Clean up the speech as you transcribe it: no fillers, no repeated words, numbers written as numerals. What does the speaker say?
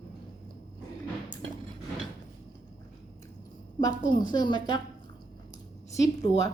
บักกุ้งซื้อมาจัก 10 ตัว